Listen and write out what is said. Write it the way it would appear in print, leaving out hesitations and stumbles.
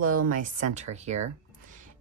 Below my center here.